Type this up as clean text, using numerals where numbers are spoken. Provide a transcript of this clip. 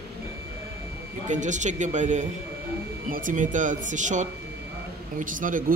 You can just check them by the multimeter. It's a short, which is not a good.